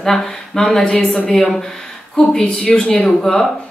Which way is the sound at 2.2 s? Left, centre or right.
Left.